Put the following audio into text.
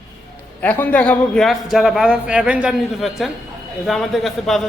এখন দেখাবো ভিউয়ার্স, যারা বাজাজ অ্যাভেঞ্জার নিতে চাচ্ছেন, এটা আমাদের কাছে বাজাজ।